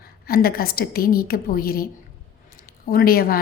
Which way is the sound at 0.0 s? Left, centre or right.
Left.